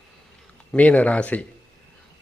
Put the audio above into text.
மீனராசி.